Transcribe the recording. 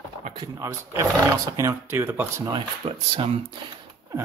I couldn't, everything else I've been able to do with a butter knife, but